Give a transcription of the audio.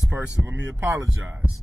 Person, let me apologize.